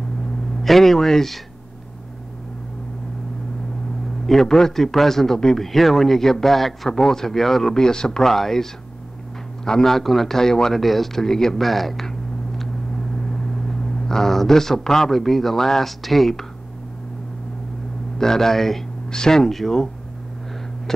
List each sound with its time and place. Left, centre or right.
0.6 s a man's voice: centre
4.3 s a man's voice: centre
9.7 s a man's voice: centre
11.6 s a sound: centre
13.7 s a man's voice: centre
18.1 s a man's voice: centre